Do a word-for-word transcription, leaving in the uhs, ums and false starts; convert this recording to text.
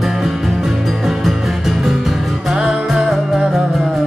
La la la la la.